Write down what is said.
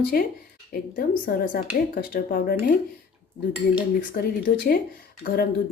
છે. એકદમ સરસ આપણે કસ્ટર્ડ પાવડરને દૂધની અંદર મિક્સ કરી લીધો છે. ગરમ દૂધ.